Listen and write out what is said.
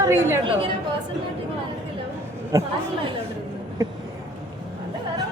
അറിയില്ല കേട്ടോ.